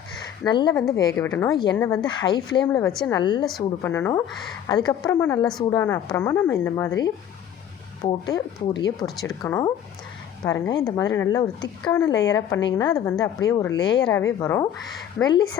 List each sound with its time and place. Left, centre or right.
0.4 s speech: centre